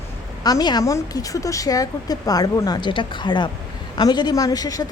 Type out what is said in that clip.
আমি এমন কিছু তো শেয়ার করতে পারবো না যেটা খারাপ। আমি যদি মানুষের সাথে।